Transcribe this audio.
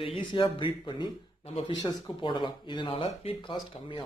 ஈஸியாக ப்ரீட் பண்ணி நம்ம ஃபிஷ்ஷஸ்க்கு போடலாம். இதனால ஃபீட் காஸ்ட் கம்மியாகும்.